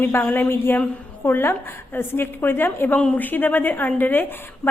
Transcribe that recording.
আমি বাংলা মিডিয়াম করলাম, সিলেক্ট করে দিলাম এবং মুর্শিদাবাদের আন্ডারে।